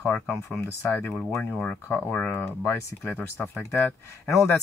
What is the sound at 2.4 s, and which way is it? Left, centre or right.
Speech, left.